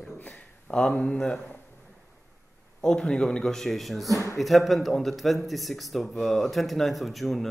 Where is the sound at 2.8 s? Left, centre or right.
Centre.